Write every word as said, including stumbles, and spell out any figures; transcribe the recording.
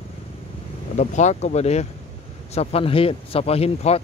The park over there, Saphan Hin, Saphan Hin Park.